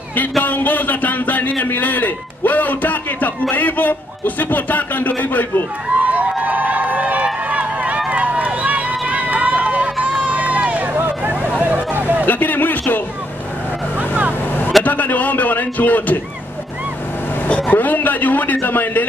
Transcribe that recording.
Kitaongoza Tanzania milele. Wewe utake itakuwa hivyo, usipotaka ndio hivyo hivyo. Lakini mwisho nataka niwaombe wananchi wote kuunga juhudi za maendeleo.